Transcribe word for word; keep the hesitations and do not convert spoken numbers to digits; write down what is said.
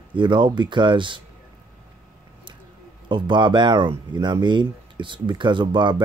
You know, because of Bob Arum, you know what I mean? It's because of Bob.